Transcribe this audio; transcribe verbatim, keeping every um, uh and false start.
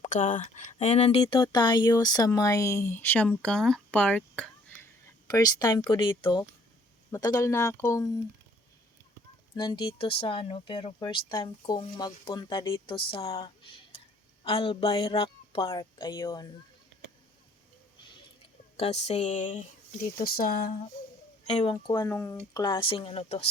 Ka. Ayan, nandito tayo sa may Shamkha Park. First time ko dito. Matagal na akong nandito sa ano, pero first time kong magpunta dito sa Al Bayrak Park. Ayun. Kasi dito sa, ewan ko anong klaseng ano to.